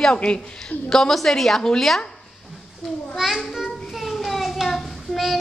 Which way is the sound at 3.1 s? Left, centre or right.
Centre.